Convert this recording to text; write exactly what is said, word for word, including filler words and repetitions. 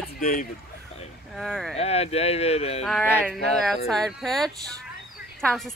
It's David. All right. And David. And All right, another outside pitch. Thomas is